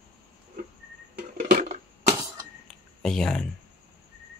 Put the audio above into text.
Ayan.